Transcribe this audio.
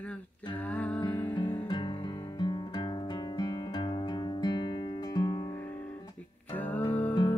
Of dying. Because.